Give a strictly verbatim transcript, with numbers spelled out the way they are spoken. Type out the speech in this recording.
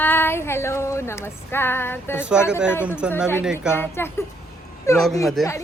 हाय, hello, नमस्कार. तर स्वागत आहे तुमचं नवीन एका व्लॉगमध्ये.